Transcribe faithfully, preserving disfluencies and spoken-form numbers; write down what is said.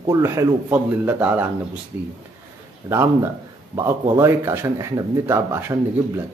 كله حلو بفضل الله تعالى عن أبو سليم. ادعمنا باقوى like عشان إحنا بنتعب عشان نجيب لك.